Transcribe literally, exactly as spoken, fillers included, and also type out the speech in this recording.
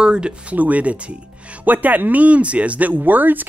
Fluidity. What that means is that words